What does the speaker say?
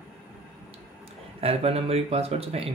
Alphanumeric passwords.